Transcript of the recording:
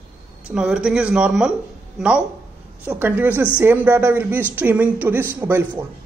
So now everything is normal now. So continuously same data will be streaming to this mobile phone.